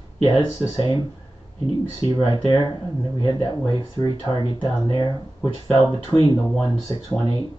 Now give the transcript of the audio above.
Yeah, it's the same. And you can see right there, and then we had that wave 3 target down there, which fell between the 1618.